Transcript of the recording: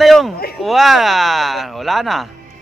Na yung, wala na.